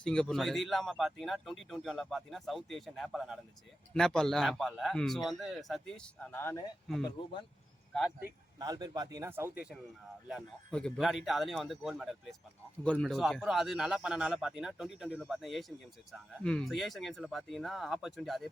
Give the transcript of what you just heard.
Singapore. So இது இல்லாம பார்த்தீங்கன்னா 2021ல பார்த்தீங்கன்னா சவுத் ஏஷியன் நேபாளில் நடந்துச்சு. நேபாளில். நேபாளில். ஸோ வந்து சதீஷ், நானு, அப்புறம் ரூபன், கார்த்திக், நாலு பேர் பார்த்தீங்கன்னா சவுத் ஏஷியன் விளையாடணும். Okay bro. விளையாடிட்டு அதுலயும் வந்து gold medal place பண்ணோம். Gold medal. So அப்புறம் அது நல்லா பண்ணனால பார்த்தீங்கன்னா 2020ல பார்த்தீங்கன்னா ஏஷியன் கேம்ஸ் வச்சாங்க. ஸோ ஏஷியன் கேம்ஸ்ல பார்த்தீங்கன்னா ஆப்பர்ச்சுனிட்டி அதே.